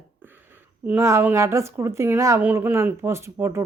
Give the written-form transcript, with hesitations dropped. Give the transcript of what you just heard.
இன்னும் அவங்க அட்ரஸ் கொடுத்தீங்கன்னா அவங்களுக்கும் நான் போஸ்ட்டு போட்டு.